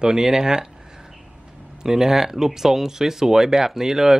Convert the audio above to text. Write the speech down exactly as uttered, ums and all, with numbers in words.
ตัวนี้นะฮะ นี่นะฮะรูปทรงสวยๆแบบนี้เลย